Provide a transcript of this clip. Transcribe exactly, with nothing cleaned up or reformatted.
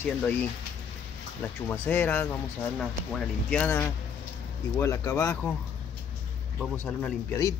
Haciendo ahí las chumaceras, vamos a dar una buena limpiada. Igual acá abajo, vamos a darle una limpiadita.